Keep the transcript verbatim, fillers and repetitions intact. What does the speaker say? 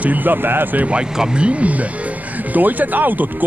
Sillä pääsee vaikka minne. Toiset autot.